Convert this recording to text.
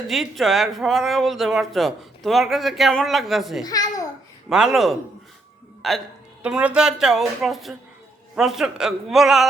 জিতছো, এক সবার আগে বলতে পারছো, তোমার কাছে কেমন লাগতেছে? ভালো। ভালো। আর তোমরা তো আচ্ছা, ও প্রশ্ন প্রশ্ন বলা।